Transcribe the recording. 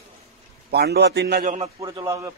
পান্ডুয়া তিন্না জগন্নাথপুরে চলে আসবে।